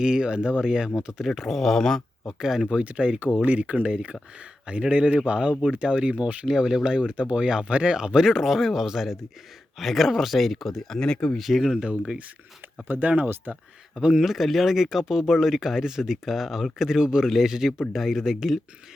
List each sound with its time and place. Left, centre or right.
0.0 s speech: right
1.4 s speech: centre
2.4 s speech: centre
2.6 s speech: right
6.5 s speech: centre
11.0 s speech: left
11.3 s speech: centre
12.9 s speech: right
14.2 s speech: centre